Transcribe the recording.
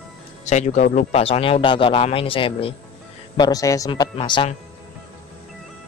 Saya juga lupa, soalnya udah agak lama ini saya beli. Baru saya sempat masang.